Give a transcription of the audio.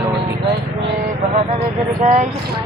Guys, dire, baha na dire, guys.